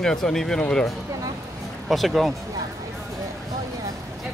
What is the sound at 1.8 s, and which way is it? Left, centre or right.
Speech, centre.